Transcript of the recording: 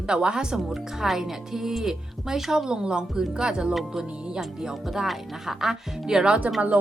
แต่ว่าถ้าสมมติใครเนี่ยที่ไม่ชอบลงรองพื้นก็อาจจะลงตัวนี้อย่างเดียวก็ได้นะคะอ่ะเดี๋ยวเราจะมาลง